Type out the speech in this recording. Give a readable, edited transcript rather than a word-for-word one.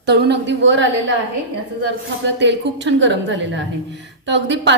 तळून अगदी वर आलेलं आहे, याचाच अर्थ आपलं तेल खूप छान गरम झालेलं आहे. तर अगदी 5